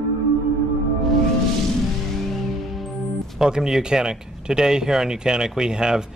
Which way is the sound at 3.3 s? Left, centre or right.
Centre.